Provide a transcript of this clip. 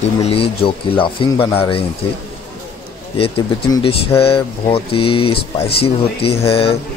मिली जो कि लाफिंग बना रही थी। ये तिब्बतन डिश है, बहुत ही स्पाइसी होती है।